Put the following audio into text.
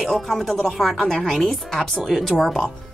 They all come with a little heart on their heinies. Absolutely adorable.